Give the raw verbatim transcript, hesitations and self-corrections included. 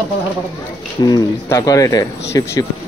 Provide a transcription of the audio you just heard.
తక్కువ రేటే, ship ship.